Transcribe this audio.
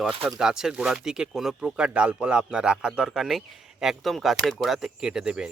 অর্থাৎ গাছের গোড়ার দিকে কোনো প্রকার ডালপালা আপনার রাখার দরকার নেই, একদম গাছের গোড়াতে কেটে দেবেন।